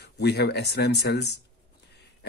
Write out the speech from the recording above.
We have SRAM cells.